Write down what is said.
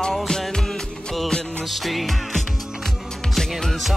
Thousand people in the street singing.